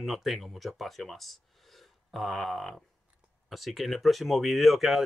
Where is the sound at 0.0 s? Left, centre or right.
Centre.